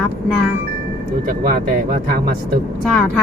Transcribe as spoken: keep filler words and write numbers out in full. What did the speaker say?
นะ รู้จักว่าแต่ว่าทางมาสตึก จ้าท